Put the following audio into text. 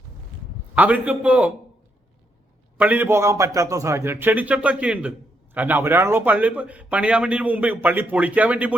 അവർക്കിപ്പോ പള്ളിയിൽ പോകാൻ പറ്റാത്ത സാഹചര്യം. ക്ഷണിച്ചിട്ടൊക്കെയുണ്ട്. കാരണം അവരാണല്ലോ പള്ളി പണിയാൻ വേണ്ടി മുമ്പ്, പള്ളി പൊളിക്കാൻ വേണ്ടി.